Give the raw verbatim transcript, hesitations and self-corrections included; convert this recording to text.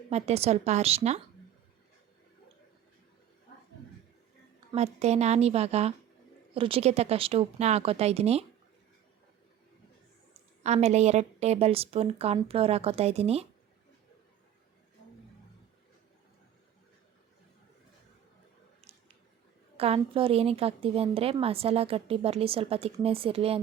ಮತ್ತು ಸ್ವಲ್ಪ ಅರಿಶಿನ, ಮತ್ತು ನಾನಿವಾಗ ರುಚಿಗೆ ತಕ್ಕಷ್ಟು ಉಪ್ಪನ್ನ ಹಾಕೋತಾ ಇದ್ದೀನಿ. ಆಮೇಲೆ ಎರಡು table spoon cornflour ಹಾಕೋತಾ ಇದ್ದೀನಿ. ಕಾರ್ನ್ಫ್ಲೋರ್ ಏನಕ್ಕೆ ಹಾಕ್ತೀವಿ ಅಂದರೆ ಮಸಾಲ ಗಟ್ಟಿ ಬರಲಿ, ಸ್ವಲ್ಪ ತಿಕ್ನೆಸ್ ಇರಲಿ.